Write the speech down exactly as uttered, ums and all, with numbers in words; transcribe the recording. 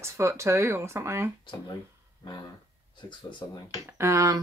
Foot two or something. Something. Uh, six foot something. Um.